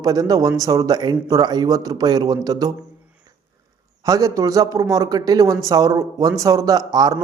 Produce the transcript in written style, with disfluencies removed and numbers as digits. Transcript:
ರೂಪಾಯಿಂದ 1850 ರೂಪಾಯಿ ಇರುವಂಥದ್ದು. ಹಾಗೆ ತುಳಜಾಪುರ ಮಾರುಕಟ್ಟೆಯಲ್ಲಿ 1600.